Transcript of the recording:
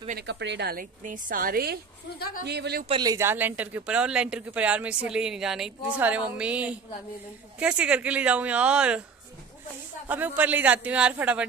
मैंने कपड़े डाले इतने सारे, ये बोले ऊपर ले जा लेंटर के ऊपर, और लेंटर के ऊपर यार मेरे से ले नहीं जाने इतने सारे। मम्मी कैसे करके ले जाऊं यार, अब मैं ऊपर ले जाती हूँ यार फटाफट।